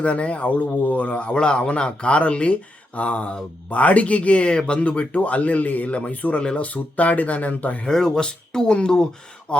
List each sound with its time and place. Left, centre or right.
0.0 s speech: left
7.9 s speech: centre